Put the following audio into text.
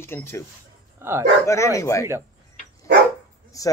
Too. All right. But anyway. Freedom.